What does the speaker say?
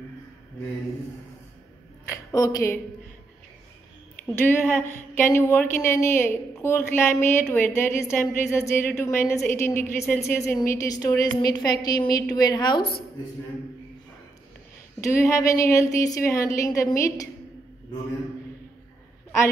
Ma'am. Okay. Can you work in any cold climate where there is temperature 0 to minus 18 degrees Celsius in meat storage, meat factory, meat warehouse? Yes, ma'am. Do you have any health issue handling the meat? No, ma'am. Are